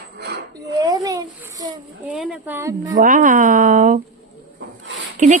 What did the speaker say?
Wow, కింద.